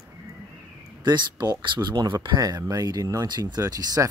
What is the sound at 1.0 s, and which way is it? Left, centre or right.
Speech, right.